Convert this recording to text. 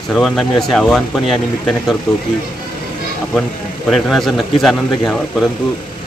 सर्वांना मी असे आवाहन पण या निमित्ताने करतो की आपण पर्यटनाचा नक्कीच आनंद घ्यावा, परंतु.